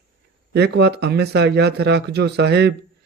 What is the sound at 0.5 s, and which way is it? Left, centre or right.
Speech, right.